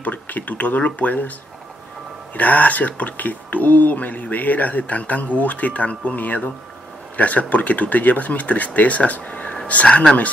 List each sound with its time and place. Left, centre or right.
0.0 s speech: left
2.3 s speech: left